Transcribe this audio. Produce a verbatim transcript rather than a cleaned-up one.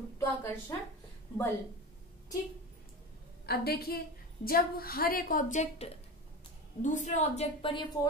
गुरुत्वाकर्षण बल। ठीक, अब देखिए जब हर एक ऑब्जेक्ट दूसरे ऑब्जेक्ट पर ये फोर्स।